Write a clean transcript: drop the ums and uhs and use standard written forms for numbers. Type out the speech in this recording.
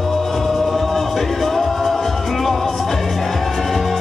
Viva Las Vegas!